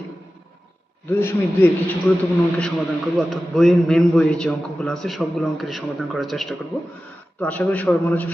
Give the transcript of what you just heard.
2.2-এর কিছু গুরুত্বপূর্ণ অঙ্কের সমাধান করবো, অর্থাৎ বইয়ের মেন বইয়ের যে অঙ্কগুলো আছে সবগুলো অঙ্কের সমাধান করার চেষ্টা করব। তো আশা করি সবাই মনোযোগ।